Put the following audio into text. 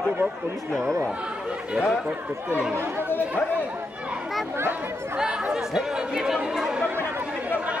করিস না বাবা, এত কপ করতে নেই।